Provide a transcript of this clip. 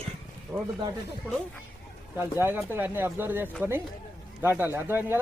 Road దాటేటప్పుడు చాలా జాగ్రత్తగా అన్ని అబ్జర్వ్ చేసుకొని దాటాలి. అర్థమైంది కదా?